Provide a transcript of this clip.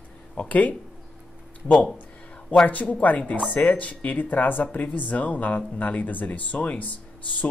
Ok? Bom, o artigo 47, ele traz a previsão na Lei das Eleições.